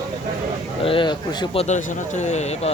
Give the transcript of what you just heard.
तर कृषी प्रदर्शनाचे हे पहा.